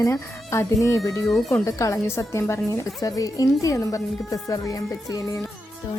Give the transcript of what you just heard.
ഞാൻ അതിനെ എവിടെയോ കൊണ്ട് കളഞ്ഞു. സത്യം പറഞ്ഞു പ്രിസർവ് എന്ത് ചെയ്യാന്നും പറഞ്ഞ് എനിക്ക് പ്രിസർവ് ചെയ്യാൻ പറ്റിയേനെ.